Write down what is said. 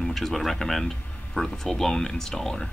which is what I recommend for the full-blown installer.